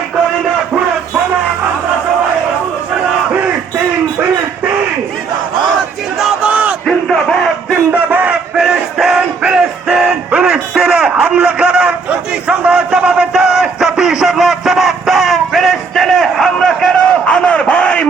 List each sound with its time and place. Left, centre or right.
6.5 s battle cry: centre
6.8 s crowd: centre
8.1 s battle cry: centre
10.4 s a sound: centre